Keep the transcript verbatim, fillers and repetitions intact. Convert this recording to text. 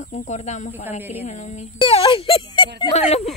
Concordamos con la Cris en lo mismo.